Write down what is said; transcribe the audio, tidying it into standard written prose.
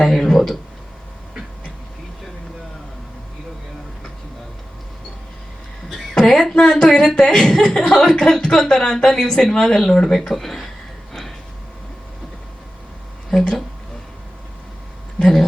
ಹೇಳ್ಬೋದು. ಪ್ರಯತ್ನ ಅಂತೂ ಇರುತ್ತೆ, ಅವ್ರು ಕಲ್ತ್ಕೊಂತಾರ ಅಂತ ನೀವು ಸಿನಿಮಾದಲ್ಲಿ ನೋಡಬೇಕು. ಆದ್ರೂ ಧನ್ಯವಾದ.